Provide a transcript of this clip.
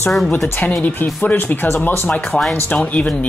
With the 1080p footage because most of my clients don't even